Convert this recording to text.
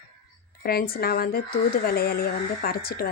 Friends, நான் வந்து தூதுவளை இலையை வந்து பறிச்சுட்டு.